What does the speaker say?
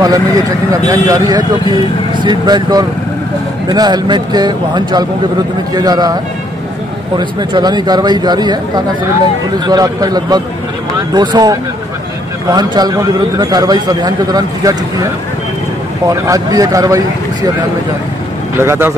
वाला में ये चेकिंग अभियान जारी है जो कि सीट बेल्ट और बिना हेलमेट के वाहन चालकों के विरुद्ध में किया जा रहा है और इसमें चालानी कार्रवाई जारी है। थाना civil line police द्वारा अब तक लगभग 200 वाहन चालकों के विरुद्ध में कार्रवाई इस अभियान के दौरान की जा चुकी है और आज भी ये कार्रवाई इसी अभियान में जारी है। लगातार।